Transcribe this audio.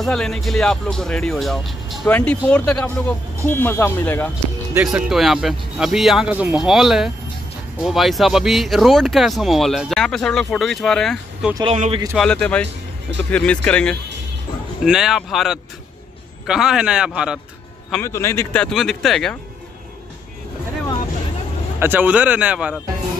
मज़ा लेने के लिए आप लोग रेडी हो जाओ। 24 तक आप लोगों को खूब मज़ा मिलेगा। देख सकते हो यहाँ पे अभी यहाँ का जो माहौल है वो भाई साहब अभी रोड का ऐसा माहौल है। जहाँ पे सब लोग फोटो खिंचवा रहे हैं, तो चलो हम लोग भी खिंचवा लेते हैं भाई, नहीं तो फिर मिस करेंगे। नया भारत कहाँ है? नया भारत हमें तो नहीं दिखता है, तुम्हें दिखता है क्या? अरे वहाँ पर। अच्छा उधर है नया भारत।